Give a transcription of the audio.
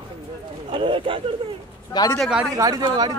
अरे क्या करते हैं? गाड़ी दे, गाड़ी, गाड़ी दे, गाड़ी।